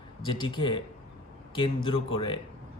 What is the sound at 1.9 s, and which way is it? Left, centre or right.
Speech, centre.